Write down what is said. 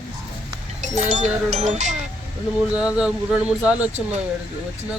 చేసే 2-3 సార్లు వచ్చున్నాం ఇక్కడికి. వచ్చినా.